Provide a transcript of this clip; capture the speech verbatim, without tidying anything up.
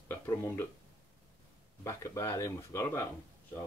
I put them under back at bar and we forgot about them. So.